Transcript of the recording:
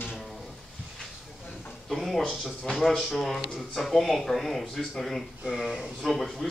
Тому, ваша честь, вважаю, що ця помилка, ну, звісно, він зробить.